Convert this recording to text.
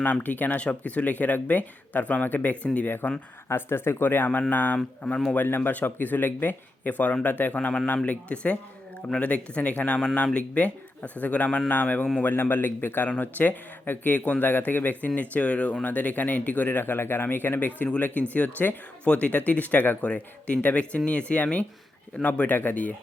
নাম, ঠিকানা সব কিছু লিখে রাখবে, তারপর আমাকে ভ্যাকসিন দিবে। এখন আস্তে আস্তে করে আমার নাম, আমার মোবাইল নাম্বার সব কিছু লিখবে। এই ফর্মটাতে এখন আমার নাম লিখতেছে, আপনারা দেখতেছেন এখানে আমার নাম লিখবে। আস্তে আস্তে করে আমার নাম এবং মোবাইল নাম্বার লিখবে, কারণ হচ্ছে কে কোন জায়গা থেকে ভ্যাকসিন নিচ্ছে ওনাদের এখানে এন্ট্রি করে রাখা লাগে। আর আমি এখানে ভ্যাকসিনগুলো কিনছি হচ্ছে প্রতিটা 30 টাকা করে, তিনটা ভ্যাকসিন নিয়েছি আমি 90 টাকা দিয়ে।